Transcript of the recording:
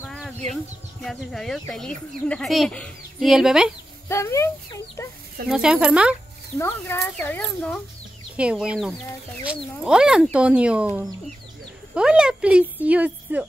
Va bien, gracias a Dios, feliz. Sí. ¿Y el bebé? También, ahí está. ¿No se ha enfermado? No, gracias a Dios, no. Qué bueno. Gracias a Dios, no. Hola, Antonio. Hola, precioso.